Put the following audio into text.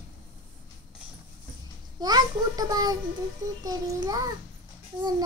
ஏன் கூட்டமாக இருந்துச்சு தெரியல.